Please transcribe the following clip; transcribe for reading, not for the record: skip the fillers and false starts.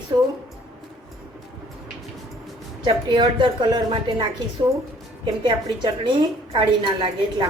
ચપટી હળદર કલર માટે નાખીશું, કેમ કે આપણી ચટણી કાળી ના લાગે એટલા.